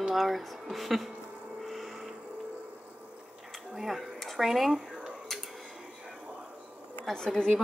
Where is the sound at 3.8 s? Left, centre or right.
Centre.